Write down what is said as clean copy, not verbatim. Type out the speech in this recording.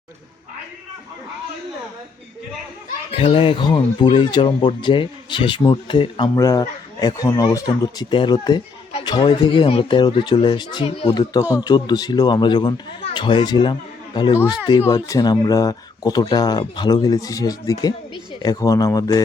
খেলা এখন পুরোই চরম পর্যায়ে। শেষ মুহূর্তে আমরা এখন অবস্থান করছি 13-তে। 6 থেকে আমরা 13-তে চলে আসছি। ওদের তখন 14 ছিল, আমরা যখন 6-এ ছিলাম। তাহলে বুঝতেই পারছেন আমরা কতটা ভালো খেলেছি শেষ দিকে। এখন আমাদের।